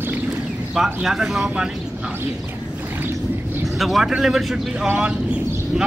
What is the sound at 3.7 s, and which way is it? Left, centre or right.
Speech, centre.